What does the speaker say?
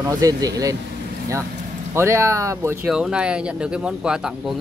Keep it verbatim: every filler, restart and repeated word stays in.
Nó rên rỉ lên nhá. Hồi đây buổi chiều hôm nay nhận được cái món quà tặng của.